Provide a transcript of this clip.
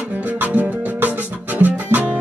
(no speech)